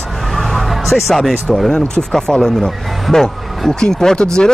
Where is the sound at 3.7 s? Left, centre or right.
Left.